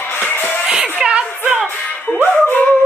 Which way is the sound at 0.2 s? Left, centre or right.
Left.